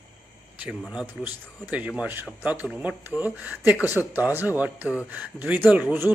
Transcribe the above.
जे मनात रुजतं ते जेव्हा शब्दातून उमटतं ते कसं ताजं वाटतं. द्विदल रुजून.